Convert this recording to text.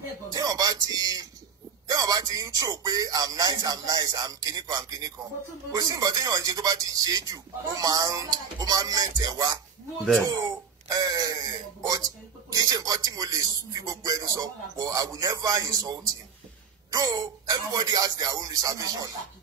Téèyàn bá ti ń ṣò pé I'm nice, I'm nice, I'm kinní kan, I'm kinní kan, kò sí nǹkan téèyàn ń ṣe tó bá ti ṣe é jù, ó máa ń mẹ̀tẹ̀ wá. So but kì í ṣe nǹkan tí mo lè fi gbogbo ẹnu sọ, but I will never insult him, though everybody has their own reservation.